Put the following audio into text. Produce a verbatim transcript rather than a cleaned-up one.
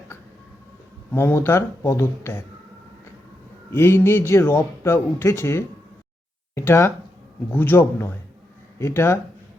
মমতার পদত্যাগ। এই নিয়ে যে রবটা উঠেছে, এটা গুজব নয়, এটা।